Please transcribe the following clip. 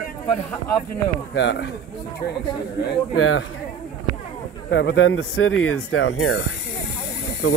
But afternoon. Yeah. It's a training center, right? Yeah. Yeah, but then the city is down here. The